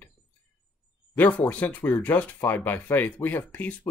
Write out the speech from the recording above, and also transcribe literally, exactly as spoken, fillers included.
Therefore, since we are justified by faith, we have peace with